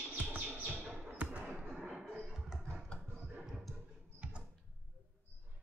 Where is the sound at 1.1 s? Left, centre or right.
Right.